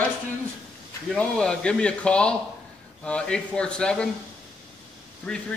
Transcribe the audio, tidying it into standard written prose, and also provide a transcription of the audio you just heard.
Questions, you know, give me a call, 847-334.